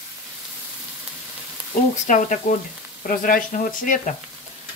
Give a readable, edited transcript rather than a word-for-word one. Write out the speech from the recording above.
Лук став такого прозрачного цвета.